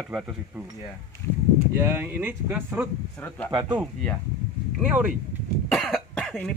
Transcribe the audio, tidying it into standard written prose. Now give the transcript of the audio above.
200.000. Iya. Yang ini juga serut. Serut, Pak. Batu. Iya. Ini ori. Ini.